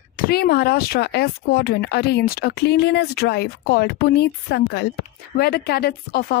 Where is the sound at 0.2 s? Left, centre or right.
Left.